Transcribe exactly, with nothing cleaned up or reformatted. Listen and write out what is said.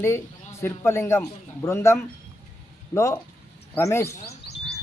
శిల్పలింగం బృందంలో రమేష్.